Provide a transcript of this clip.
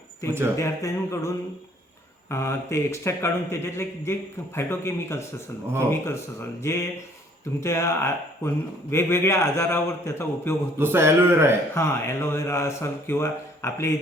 ते विद्यार्थ्यांकडून ते एक्स्ट्रॅक्ट काढून त्याच्यातले जे फायटोकेमिकल्स असेल, केमिकल्स असेल, जे तुमच्या वेगवेगळ्या आजारावर त्याचा उपयोग होतो. जसं ॲलोवेरा आहे. हां, ॲलोवेरा असेल किंवा आपले.